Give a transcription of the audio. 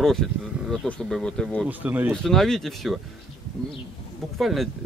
Бросить за то, чтобы вот его установить и все. Буквально.